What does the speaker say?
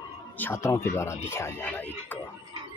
छात्रों के द्वारा दिखाया जा रहा है एक।